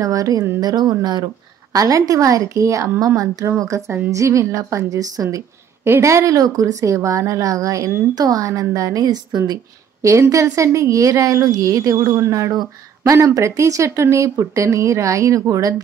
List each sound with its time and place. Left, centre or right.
0.0 s a woman's voice: right
0.6 s speech: right
1.7 s a woman's voice: right
10.0 s speech: right